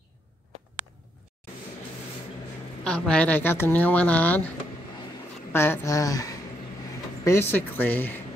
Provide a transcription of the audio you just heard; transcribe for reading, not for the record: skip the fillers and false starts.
Alright, I got the new one on, but basically,